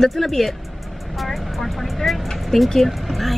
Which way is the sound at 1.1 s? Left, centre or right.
Centre.